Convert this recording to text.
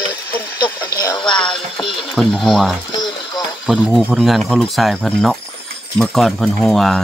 ຝົນຕົກແຖວວ່າຢູ່ພີ້ ເພິ່ນບໍ່ຮູ້ວ່າ ເພິ່ນບໍ່ຮູ້ຜົນງານຂອງລູກຊາຍເພິ່ນເນາະ. ເມື່ອກ່ອນເພິ່ນຮູ້ວ່າ